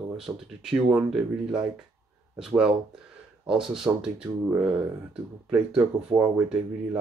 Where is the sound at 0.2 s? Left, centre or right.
Centre.